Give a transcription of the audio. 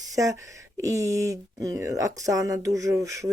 І Оксана дуже швидко.